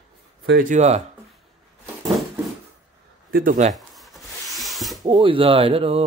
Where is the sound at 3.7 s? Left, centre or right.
Centre.